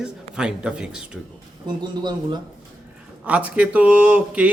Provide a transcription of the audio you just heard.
ফাইনটা fixed হইব। কোন কোন দোকানগুলা? আজকে তো কে।